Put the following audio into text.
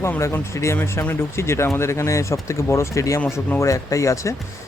আমরা এখন স্টেডিয়ামের সামনে ঢুকছি, যেটা আমাদের এখানে সবথেকে বড় স্টেডিয়াম অশোকনগরে একটাই আছে।